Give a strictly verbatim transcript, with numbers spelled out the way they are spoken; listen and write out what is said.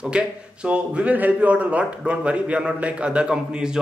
Okay, so we will help you out a lot, don't worry. We are not like other companies जो।